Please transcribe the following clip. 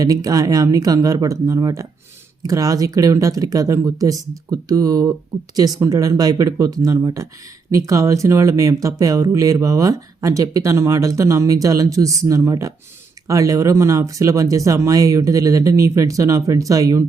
అని యామిని కంగారు పడుతుంది అనమాట. ఇంకా రాజు ఇక్కడే ఉంటే అతడి కథం గుర్తు చేసుకుంటాడని భయపడిపోతుంది అనమాట. నీకు కావాల్సిన వాళ్ళు మేము తప్ప ఎవరూ లేరు బావా అని చెప్పి తన మాటలతో నమ్మించాలని చూస్తుంది అనమాట. వాళ్ళు ఎవరో మన ఆఫీసులో పనిచేసే అమ్మాయి అయి ఉంటుంది, లేదంటే నీ ఫ్రెండ్స్ నా ఫ్రెండ్స్ అయ్యి.